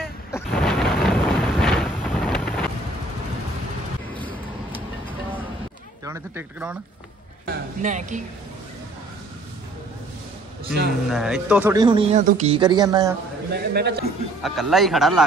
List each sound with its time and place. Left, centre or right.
0.3 s thunder: centre
6.0 s speech: centre
7.4 s speech: right
11.1 s speech: centre
11.7 s speech: centre
13.5 s a man's voice: right
14.4 s speech: centre